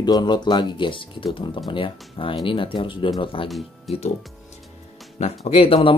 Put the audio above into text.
Download lagi guys gitu teman-teman ya. Nah, ini nanti harus download lagi gitu. Nah, oke teman-teman.